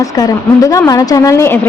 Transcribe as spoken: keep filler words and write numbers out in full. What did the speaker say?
నమస్కారం. ముందుగా మన ఛానల్ని ఎవరైనా